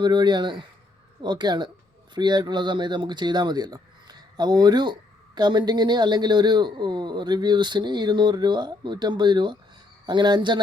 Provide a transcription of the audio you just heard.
പരിപാടിയാണ്, ഓക്കെയാണ്. ഫ്രീ ആയിട്ടുള്ള സമയത്ത് നമുക്ക് ചെയ്താൽ മതിയല്ലോ. അപ്പോൾ ഒരു കമൻറ്റിങ്ങിന് അല്ലെങ്കിൽ ഒരു റിവ്യൂസിന് 200 രൂപ, 150 രൂപ, അങ്ങനെ 5 എണ്ണം.